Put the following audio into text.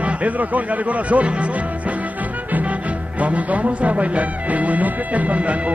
Pedro Conga de corazón. Vamos, vamos a bailar, qué bueno que te fandango.